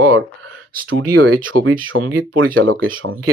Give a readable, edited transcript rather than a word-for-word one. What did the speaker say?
পর স্টুডিওয়ে ছবির সঙ্গীত পরিচালকের সঙ্গে।